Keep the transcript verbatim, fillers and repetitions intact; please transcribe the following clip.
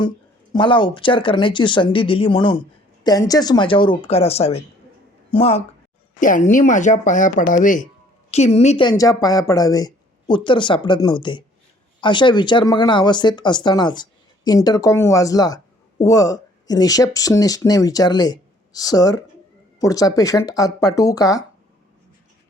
मला उपचार करण्याची संधी दिली म्हणून त्यांचेच माझ्यावर उपकार असावेत. मग त्यांनी माझ्या पाया पडावे की मी त्यांच्या पाया पडावे, उत्तर सापडत नव्हते. अशा विचारमग्न अवस्थेत असतानाच इंटरकॉम वाजला व रिसेप्शनिस्टने विचारले, सर, पुढचा पेशंट आत पाठवू का?